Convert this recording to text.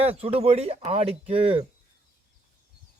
சுடுபொடி ஆடிக்கு.